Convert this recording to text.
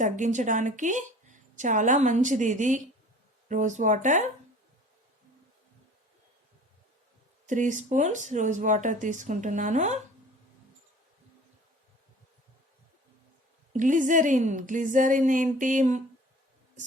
తగ్గించడానికి చాలా మంచిది ఇది rose water. 3 spoons rose water తీసుకుంటున్నాను. గ్లిజరిన్ ఏంటి?